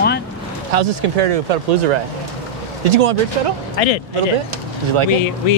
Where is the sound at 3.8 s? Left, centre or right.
Left.